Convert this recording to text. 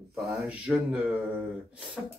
Par un jeune